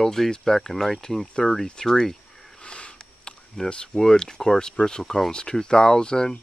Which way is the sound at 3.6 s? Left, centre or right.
Left.